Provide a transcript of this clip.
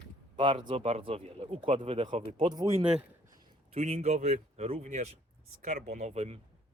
Bardzo, bardzo wiele. Układ wydechowy podwójny, tuningowy również z karbonowym.